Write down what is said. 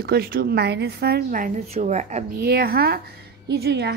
Equals to -1 -2y। अब ये जो यहाँ।